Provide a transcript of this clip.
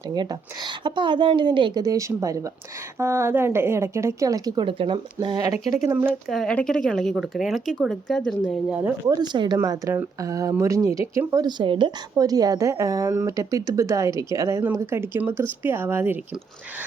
കേട്ടോ. അപ്പോൾ അതാണ് ഇതിന്റെ ഏകദേശം പരുവം. അതാണ്ട് ഇടയ്ക്കിടയ്ക്ക് ഇളക്കി കൊടുക്കണം. ഇടയ്ക്കിടയ്ക്ക് നമ്മൾ ഇടയ്ക്കിടയ്ക്ക് ഇളക്കി കൊടുക്കണം. ഇളക്കി കൊടുക്കാതിരുന്ന് കഴിഞ്ഞാൽ ഒരു സൈഡ് മാത്രം മുരിഞ്ഞിരിക്കും, ഒരു സൈഡ് മൊരിയാതെ മറ്റേ പിത്ത് പിതായിരിക്കും. അതായത് നമുക്ക് കടിക്കുമ്പോൾ ക്രിസ്പി ആവാതിരിക്കും.